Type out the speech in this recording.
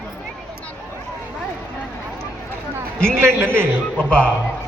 ಇಂಗ್ಲೆಂಡ್ನಲ್ಲಿ ಒಬ್ಬ.